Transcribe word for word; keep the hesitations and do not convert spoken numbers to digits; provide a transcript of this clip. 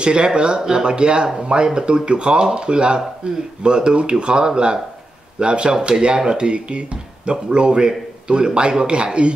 Xê ép đó là bằng da. May mà tôi chịu khó tôi làm, Ừ. vợ tôi cũng chịu khó làm làm xong một thời gian rồi thì cái nó cũng lô việc, tôi lại bay qua cái hãng.